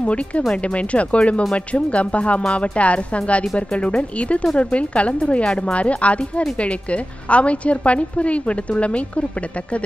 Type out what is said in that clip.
முடிக்க வேண்டும் என்றும் கொழும்பு மற்றும் கம்பஹா மாவட்ட அரசாங்க அதிபர்களுடன் இது தொடர்பில் கலந்துரையாடுமாறு அதிகாரிகளுக்கு அமைச்சர் பணிப்புரை விடுத்துள்ளமை குறிப்பிடத்தக்கது.